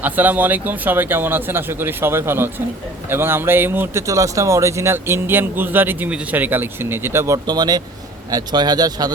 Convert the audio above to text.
আসসালামু আলাইকুম, সবাই কেমন আছেন? আশা করি সবাই ভালো আছেন। এবং আমরা এই মুহূর্তে চলে আসলাম original Indian Gujarati Jimmy Choo sari collection নিয়ে, যেটা বর্তমানে 6000 7।